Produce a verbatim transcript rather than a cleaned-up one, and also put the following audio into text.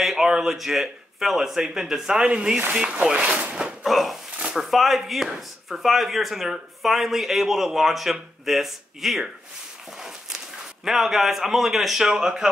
They are legit fellas. They've been designing these decoys oh, for five years. For five years, and they're finally able to launch them this year. Now, guys, I'm only gonna show a couple.